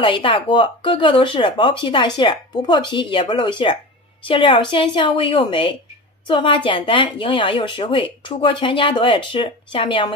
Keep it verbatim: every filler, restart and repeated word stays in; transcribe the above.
了一大锅，个个都是薄皮大馅，不破皮也不露馅，馅料鲜香味又美，做法简单，营养又实惠，出锅全家都爱吃。下面我们。